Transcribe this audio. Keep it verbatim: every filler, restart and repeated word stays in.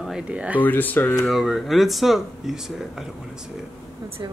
No idea. But we just started over, and it's so, you say it, I don't want to say it. Let's say.